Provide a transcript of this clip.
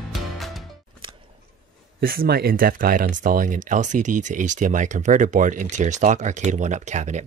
This is my in-depth guide on installing an LCD to HDMI converter board into your stock Arcade1Up cabinet.